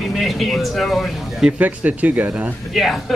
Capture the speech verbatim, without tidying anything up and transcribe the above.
Made, so You fixed it too good, huh? Yeah.